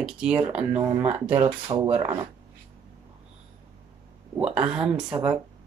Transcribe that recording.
كتير انه ما قدرت أصور أنا، واهم سبب.